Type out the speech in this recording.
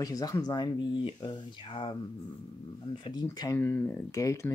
Sachen sein wie, ja, man verdient kein Geld mit.